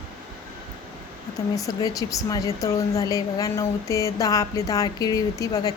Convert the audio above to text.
आता मी सगळे चिप्स माझे तळून झाले बघा. 9 ते 10 आपली 10 केळी होती बघा.